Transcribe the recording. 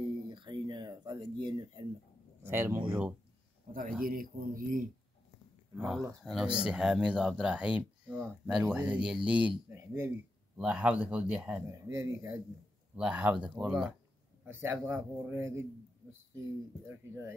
يخلينا الطبع ديالنا بحال ما خير موجود. والطبع ديالنا يكون زين. أنا والسي حميد وعبد الرحيم مع الوحدة ديال الليل. مرحبا بك. الله يحفظك ودي حامد. مرحبا بك عندنا. الله يحفظك والله. السي عبد الغفور راقد والسي رشيد.